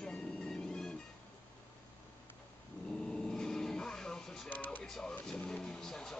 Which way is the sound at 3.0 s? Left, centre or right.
Centre.